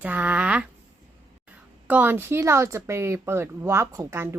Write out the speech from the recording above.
จ๊ะ ก่อนที่เราจะไปเปิดวาร์ปของการดู